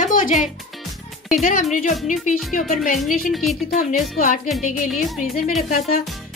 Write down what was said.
हो जाए। इधर हमने जो अपनी फ़िश के ऊपर मैरिनेशन की थी तो हमने उसको 8 घंटे के लिए फ्रीज़र में रखा था।